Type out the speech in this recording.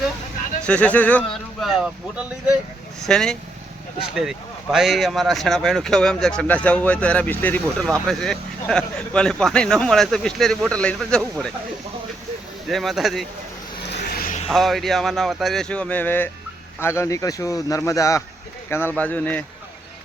શું શું શું શું? બોટલ લઈ જાય. શેની? બિસ્લેરી. ભાઈ, અમારા છેણાભાઈનું કેવું એમ છે કે સંડાસ જવું હોય તો એના બિસ્લેરી બોટલ વાપરે છે, પણ પાણી ન મળે તો બિસ્લેરી બોટલ લઈને પણ જવું પડે. જય માતાજી. આવા વિડીયો અમારના બતાવી રહીશું. અમે હવે આગળ નીકળશું નર્મદા કેનાલ બાજુને.